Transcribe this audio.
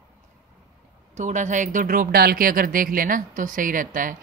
थोड़ा सा एक दो ड्रॉप डाल के अगर देख लेना तो सही रहता है।